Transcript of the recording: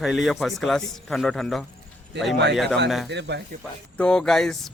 ખાઈ લઈએ first class, ઠંડો ઠંડો, પછી મળીએ તમને. તો ગાઈસ.